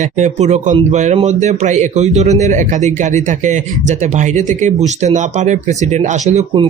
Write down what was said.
পুরো কনভয়ের মধ্যে প্রায় একই ধরনের একাধিক গাড়ি থাকে, যাতে বাইরে থেকে বুঝতে না পারে প্রেসিডেন্ট আসলে কোন।